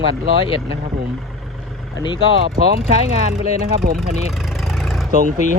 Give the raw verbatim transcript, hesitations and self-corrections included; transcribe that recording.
หวัดร้อยเอ็ดนะครับผม อันนี้ก็พร้อมใช้งานไปเลยนะครับผมคันนี้ ส่งฟรี